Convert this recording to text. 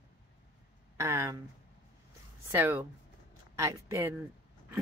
So I've been